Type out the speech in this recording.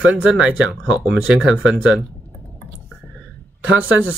分针来讲，好，我们先看分针，它30。